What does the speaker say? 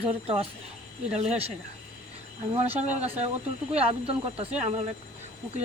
জড়িত আছে, এটা লইয়া সেটা আমি মানে সরকারের কাছে অতটুকুই আবেদন করতেছি। আমার এক উকিল।